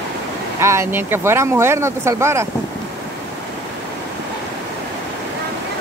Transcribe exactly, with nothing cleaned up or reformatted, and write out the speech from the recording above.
Ah, ni en que fuera mujer no te salvara.